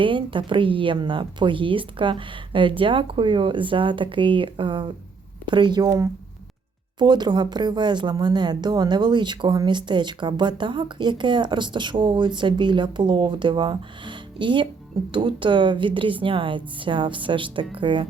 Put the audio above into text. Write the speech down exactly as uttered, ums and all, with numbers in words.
День та приємна поїздка. Е, Дякую за такий е, прийом. Подруга привезла мене до невеличкого містечка Батак, яке розташовується біля Пловдива. І тут е, відрізняється все ж таки.